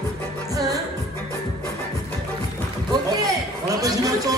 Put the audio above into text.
1. Ok. On applaudit bien fort.